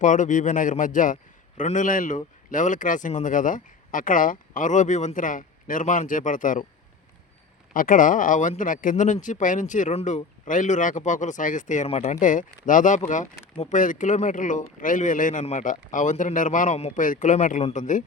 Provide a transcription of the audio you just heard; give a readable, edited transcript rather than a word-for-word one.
బీబీనగర్ మధ్య 2 లైన్లు level crossing ఉంది కదా, అక్కడ ఆర్ఓబి వంతెన నిర్మాణం చేపడతారు. అక్కడ ఆ వంతెన కింద నుంచి పైనుంచి 2 రైళ్లు రాకపోకలు సాగిస్తాయి అనమాట. అంటే దాదాపుగా 35 కిలోమీటర్లు రైల్వే లైన్ అనమాట. ఆ వంతెన నిర్మాణం 35 కిలోమీటర్లు ఉంటుంది.